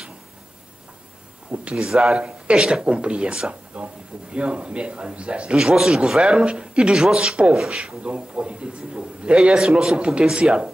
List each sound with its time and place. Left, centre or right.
1.5 s speech: right
1.8 s speech: centre
2.1 s a man's voice: right
5.6 s speech: centre
6.2 s a man's voice: centre